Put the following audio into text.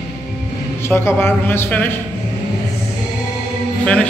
Soca bathroom is finished. Finished.